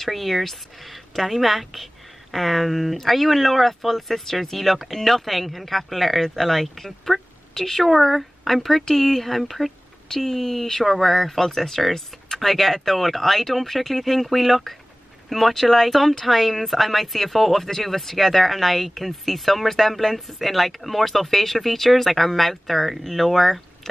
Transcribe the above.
3 years. Danny Mac. Are you and Laura full sisters? You look nothing in capital letters alike. I'm pretty sure we're full sisters. I get it though, like, I don't particularly think we look much alike. Sometimes I might see a photo of the two of us together and I can see some resemblances in like more so facial features, like our mouth or lower.